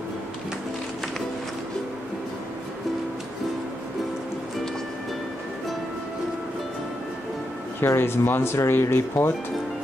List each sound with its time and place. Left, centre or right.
7.8 s speech: left